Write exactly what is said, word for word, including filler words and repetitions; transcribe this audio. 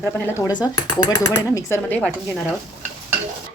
तर आपण याला थोडंसं ओबडधोबड आहे ना मिक्सरमध्ये वाटून घेणार आहोत.